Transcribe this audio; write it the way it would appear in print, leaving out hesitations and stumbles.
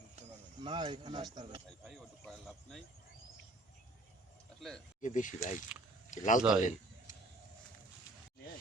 না, এখানে আসতে পারবে। ভাই ভাই, ওটু করার লাভ নাই আসলে। বেশি ভাই লাল। জয়। তালেন।